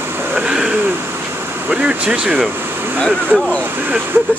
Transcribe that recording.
What are you teaching them? I don't know.